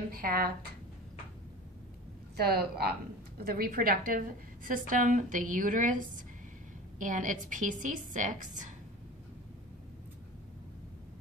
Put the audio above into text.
Impact the reproductive system, the uterus, and it's PC6.